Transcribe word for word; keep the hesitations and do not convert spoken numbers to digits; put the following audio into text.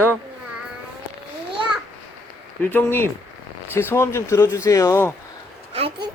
요정님, 제 소원 좀 들어주세요. 아직.